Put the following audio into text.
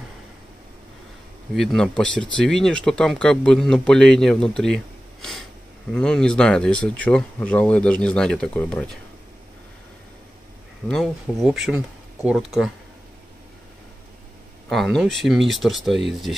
Видно по сердцевине, что там как бы напыление внутри. Ну, не знаю, если что, жало я даже не знаю, где такое брать. Ну, в общем, коротко. А, ну, симистр стоит здесь.